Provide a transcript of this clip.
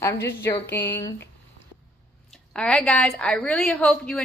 I'm just joking. All right, guys, I really hope you